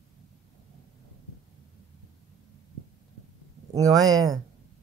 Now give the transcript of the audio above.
இங்கே வாயேன்.